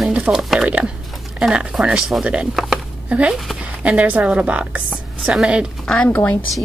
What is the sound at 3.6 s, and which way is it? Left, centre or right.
A woman's voice, centre.